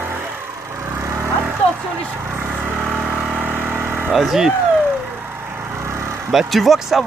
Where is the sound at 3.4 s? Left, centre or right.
Right.